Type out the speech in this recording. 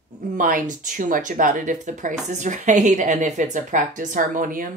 mind too much about it if the price is right and if it's a practice harmonium.